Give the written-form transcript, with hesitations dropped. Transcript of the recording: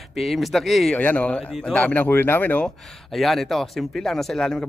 PM is the key. Ayan oh, ang dami ng huli namin oh. Ayan, ito, simple lang, nasa ilalim.